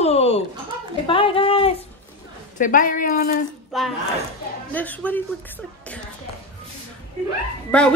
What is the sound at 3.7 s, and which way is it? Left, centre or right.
A woman's voice, centre.